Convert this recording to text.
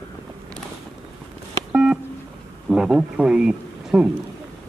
Level 3, 2.